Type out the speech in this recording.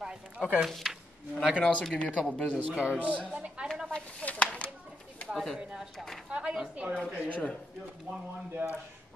Okay. And I can also give you a couple business cards. I don't know if I can take them. Let me give them to the supervisor and I'll show him. I gotta see him. Oh, okay, yeah, Sure. Yep, 11 dash.